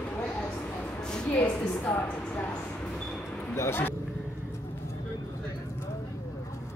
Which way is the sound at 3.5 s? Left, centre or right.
Left.